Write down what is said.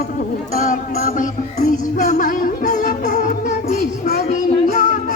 భూతాత్మవై విశ్వమంగళ పూర్ణ విశ్వవిన్యాస.